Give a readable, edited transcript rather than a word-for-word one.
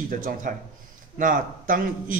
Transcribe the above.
的状态。那当 E